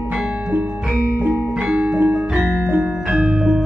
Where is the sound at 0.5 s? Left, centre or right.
Right.